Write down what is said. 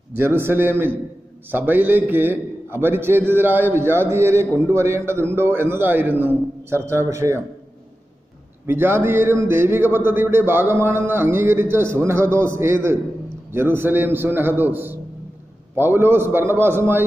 ജെറുസലേമിൽ സഭയിലേക്ക് അപരിച്ഛേദിതരായ വിജാതീയരെ കൊണ്ടുവരേണ്ടതുണ്ടോ എന്നതായിരുന്നു ചർച്ചാ വിഷയം. വിജാതീയരും ദൈവിക പദ്ധതിയുടെ ഭാഗമാണെന്ന് അംഗീകരിച്ച സൂനഹദോസ് ഏത്? ജെറുസലേം സൂനഹദോസ്. പൗലോസ് ബർണബാസുമായി